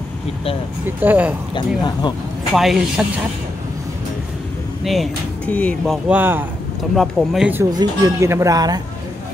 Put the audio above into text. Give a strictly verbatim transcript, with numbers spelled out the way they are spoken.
ฮีตเตอร์ ฮีตเตอร์ กันหนาว ไฟชัดๆ นี่ที่บอกว่าสำหรับผมไม่ใช่ซูชิยืนกินธรรมดานะ